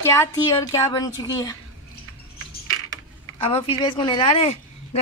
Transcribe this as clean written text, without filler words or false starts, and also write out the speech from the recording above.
क्या थी और क्या बन चुकी है। अब हफीज़ भाई इसको नहला रहे हैं।